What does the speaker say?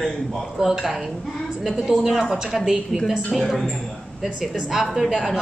Call time. So, nagto-toner ako, tsaka day cream, tapos makeup na. That's it. Tapos after the ano,